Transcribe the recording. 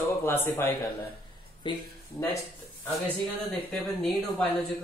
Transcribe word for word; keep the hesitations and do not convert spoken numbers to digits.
को क्लासीफाई करना है। फिर नेक्स्ट अगर इसी के अंदर देखते हैं, फिर need of biological.